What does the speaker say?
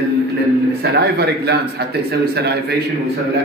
لل salivary glands حتى يسوي salivation ويسوي.